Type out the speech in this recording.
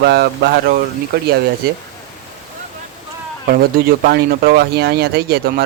બહાર નીકળી આવ્યા છે. પણ વધુ જો પાણીનો પ્રવાહ અહીંયા થઈ જાય તો અમારા.